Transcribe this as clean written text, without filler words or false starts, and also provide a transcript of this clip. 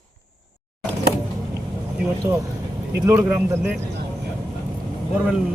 ಇವತ್ತು ಇದ್ಲೂರು ಗ್ರಾಮದಲ್ಲಿ ಬೋರ್ವೆಲ್.